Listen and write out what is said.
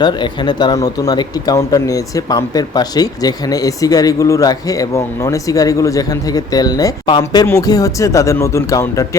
এখানে তারা নতুন আরেকটি কাউন্টার নিয়েছে পাম্পের পাশেই, যেখানে এসি গাড়িগুলো রাখে এবং নন এসি গাড়িগুলো যেখান থেকে তেল নেয়। পাম্পের মুখে হচ্ছে তাদের নতুন কাউন্টারটি।